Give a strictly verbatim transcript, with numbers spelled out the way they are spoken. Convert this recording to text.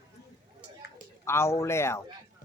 เอาแล้ว